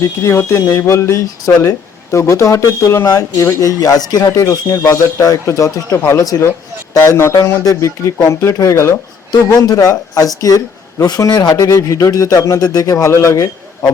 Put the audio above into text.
বিক্রি হতে নেই বললেই চলে। তো গত হাটের তুলনায় এই আজকের হাটে রসুনের বাজারটা একটু যথেষ্ট ভালো ছিল, তাই 9টার মধ্যে বিক্রি কমপ্লিট হয়ে গেল। তো বন্ধুরা, আজকের রসুনের হাটের এই ভিডিওটি যদি আপনাদের দেখে ভালো লাগে,